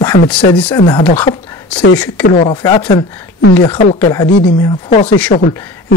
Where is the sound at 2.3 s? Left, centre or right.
Centre.